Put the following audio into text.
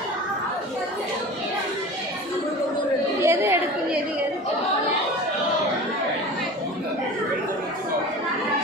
எது எடுப்பீங்க? எது?